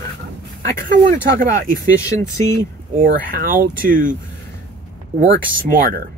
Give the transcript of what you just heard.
I kind of want to talk about efficiency or how to work smarter.